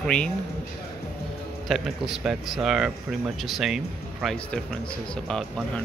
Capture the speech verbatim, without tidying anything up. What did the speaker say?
Screen. Technical specs are pretty much the same. Price difference is about one hundred.